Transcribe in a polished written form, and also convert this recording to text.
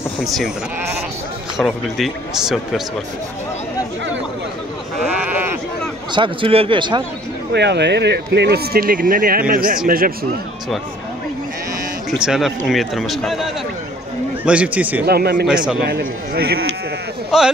50 درهم. خروف بلدي سوبر تبارك الله. شحال قلتوا لي البيع شحال؟ ويا غير 62 اللي قلنا ليها ما جابش الله. تبارك الله. 3100 درهم اش خاطر. الله يجيب تيسير. اللهم امين يا رب العالمين. الله يجيب تيسير.